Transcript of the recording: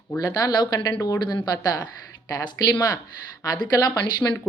உள்ளதான் love content ஓடுதுன்னு பார்த்தா டாஸ்க்லிமா அதுக்கெல்லாம் பனிஷ்மெண்ட்.